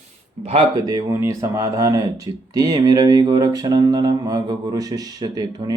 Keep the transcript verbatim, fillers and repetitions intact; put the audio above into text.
भाक देऊनी समाधान चित्ती मिरवी गोरक्षनंदन. मग गुरु शिष्य तेथुनी.